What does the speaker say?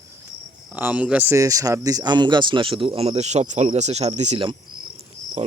আম গাছে সার আম গাছ না শুধু, আমাদের সব ফল গাছে সার দিছিলাম। ফল।